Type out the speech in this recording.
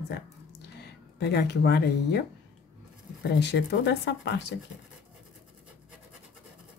Vou pegar aqui o areia e preencher toda essa parte aqui.